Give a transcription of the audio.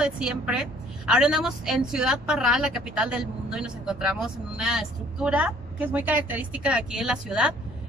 De siempre. Ahora andamos en Ciudad Parral, la capital del mundo, y nos encontramos en una estructura que es muy característica de aquí en la ciudad.